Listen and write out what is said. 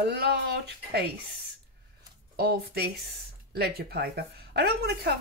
A large piece of this ledger paper. I don't want to cover